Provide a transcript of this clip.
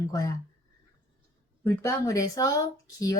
거야. 물방울에서 기와.